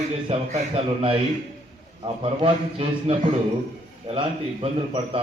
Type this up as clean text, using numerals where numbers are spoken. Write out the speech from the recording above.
చేసే అవకాశాలు ఉన్నాయి. ఆ పొరపాటు చేసినప్పుడు ఎలాంటి ఇబ్బందులు పడతా.